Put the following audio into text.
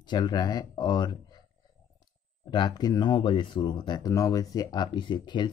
चल रहा है और रात के 9 बजे शुरू होता है। तो 9 बजे से आप इसे खेल।